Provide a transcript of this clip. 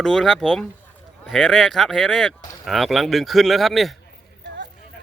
ดูนะครับผม เหแรกครับเหแรกอ้าวกำลังดึงขึ้นแล้วครับนี่